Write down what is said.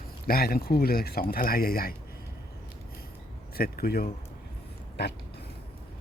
ได้ทั้งคู่เลยสองทลายใหญ่ ๆ เสร็จกุโย ตัด